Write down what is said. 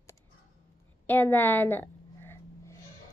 And then